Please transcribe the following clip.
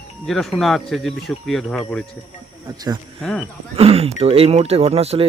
যেটা শোনা যাচ্ছে যে বিষক্রিয়া ধরা পড়েছে। আচ্ছা। হ্যাঁ। তো এই মুহূর্তে ঘটনাস্থলে।